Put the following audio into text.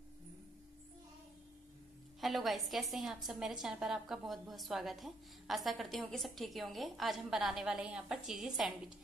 Hello guys, कैसे हैं आप सब। मेरे चैनल पर आपका बहुत बहुत स्वागत है। आशा करती हूँ कि सब ठीक ही होंगे। आज हम बनाने वाले हैं यहाँ पर चीज़ी सैंडविच।